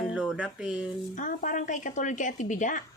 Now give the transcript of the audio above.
Lodapin. Ah, parang kay katulad kay Ate Bida.